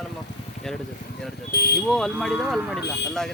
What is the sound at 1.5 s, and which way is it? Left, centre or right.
Speech, left.